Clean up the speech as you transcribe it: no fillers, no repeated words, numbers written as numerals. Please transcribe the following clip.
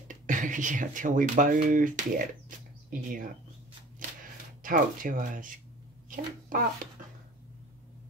Yeah, till we both get it. Yeah. Talk to us. Pop.